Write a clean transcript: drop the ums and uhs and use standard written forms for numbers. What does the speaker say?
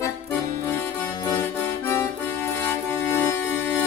(no speech)